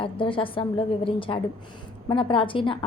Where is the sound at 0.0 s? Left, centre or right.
Centre.